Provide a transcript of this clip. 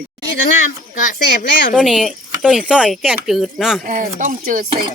นี่ก็งามก็แซ่บแล้ว ตัวนี้ซอยแกงจืดเนาะ เออ ต้มจืดใส่